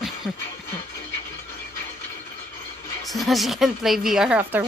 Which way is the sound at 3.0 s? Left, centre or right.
Centre.